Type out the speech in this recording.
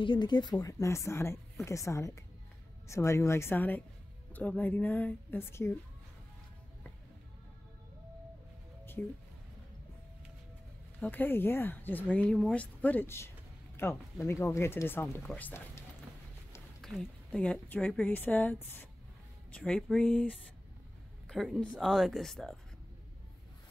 You getting the gift for it? Not Sonic. Look at Sonic. Somebody who likes Sonic. $12.99. That's cute. Cute. Okay, yeah. Just bringing you more footage. Oh, let me go over here to this home decor stuff. Okay, they got drapery sets, draperies, curtains, all that good stuff.